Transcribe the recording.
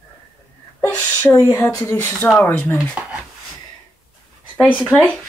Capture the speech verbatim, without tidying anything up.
Let's show you how to do Cesaro's move. So basically,